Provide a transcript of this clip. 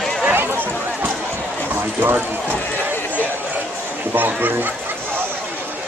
Mike Darden, the ball carrier.